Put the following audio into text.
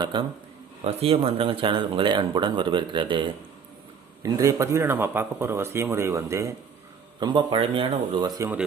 வணக்கம். வசிய மந்திரங்கள் சேனல் உங்களை அன்புடன் வரவேற்கிறது. இன்றைய பதிவில் நம்ம பார்க்க போகிற வசிய முறை ரொம்ப பழமையான ஒரு வசிய முறை.